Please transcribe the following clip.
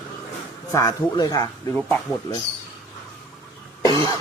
สาธุเลยค่ะเดี๋ยวหนูปักหมดเลย